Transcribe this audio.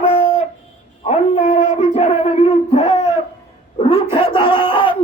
অন্যায় অবিচারের বিরুদ্ধে রুখে দাঁড়ান।